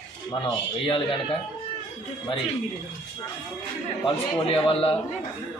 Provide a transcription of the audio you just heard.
మనం వెయ్యాలి కనుక మరి పల్స్ పోలియో వల్ల.